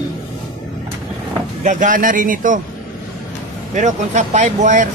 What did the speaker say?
Gagana rin ito. Pero kung sa 5 wire.